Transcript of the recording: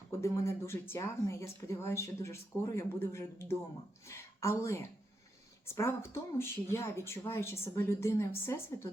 Куди мене дуже тягне. Я сподіваюся, що дуже скоро я буду вже вдома. Але справа в тому, що я, відчуваючи себе людиною Всесвіту,